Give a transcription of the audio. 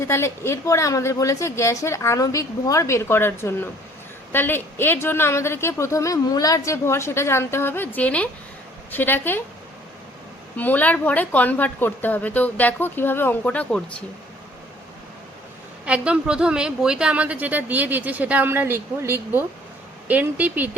তাহলে এরপরে আমাদের বলেছে গ্যাসের আণবিক ভর বের করার জন্য। তাহলে এর জন্য আমাদেরকে প্রথমে মোলার যে ভর সেটা জানতে হবে, জেনে সেটাকে মোলার ভরে কনভার্ট করতে হবে। তো দেখো কিভাবে অঙ্কটা করছি। একদম প্রথমে বইতে আমাদের যেটা দিয়ে দিয়েছে সেটা আমরা লিখব এনটিপিতে।